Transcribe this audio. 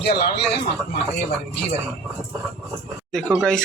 দিয়ে লাড়লে এ বাড়ি ঘি বাড়ি। দেখো গাইস।